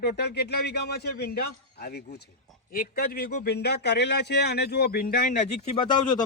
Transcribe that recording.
Total કેટલા વીઘામાં છે ભીંડા? આ વીઘું છે. એક જ વીઘું ભીંડા કરેલા છે. અને જુઓ, ભીંડા અહીં નજીકથી બતાવજો.